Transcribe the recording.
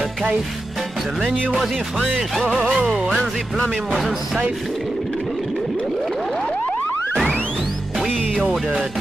Cafe. The menu was in French, whoa, and the plumbing wasn't safe. We ordered.